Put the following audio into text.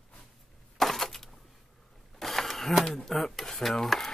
Alright, up, fell.